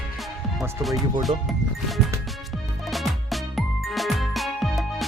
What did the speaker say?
मस्तपैकी फोटो.